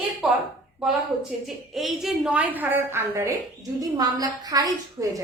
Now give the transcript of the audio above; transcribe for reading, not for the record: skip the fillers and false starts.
এরপর বলা হচ্ছে যে এই যে 9 ধারার আন্ডারে যদি মামলা খারিজ হয়ে যায়।